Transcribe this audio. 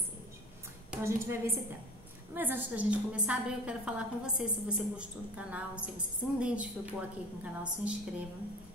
Então a gente vai ver esse tema. Mas antes da gente começar a abrir, eu quero falar com você. Se você gostou do canal, se você se identificou aqui com o canal, se inscreva.